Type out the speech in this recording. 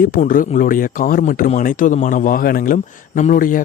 இதே போன்று உங்களுடைய கார் மற்றும் அனைத்து விதமான வாகனங்களும் நம்மளுடைய